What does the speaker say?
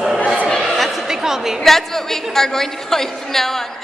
That's what they call me. That's what we are going to call you from now on.